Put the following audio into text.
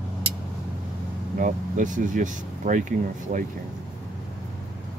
Nope, this is just breaking and flaking.